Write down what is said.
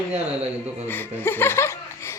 आणायला लागेल दुकानात पॅन्ट.